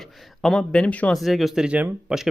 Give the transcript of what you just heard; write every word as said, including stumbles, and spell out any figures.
Ama benim şu an size göstereceğim başka